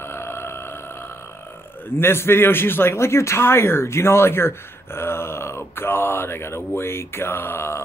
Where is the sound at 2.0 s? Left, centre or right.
Left.